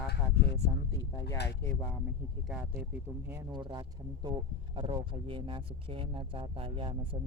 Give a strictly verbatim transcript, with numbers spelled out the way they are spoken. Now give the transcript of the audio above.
ภาเคสันติตายายเทวามหิทธิกาเตปิตุมเหนุรักขันตุอโรคเยนะสุเขนะจาตายามัส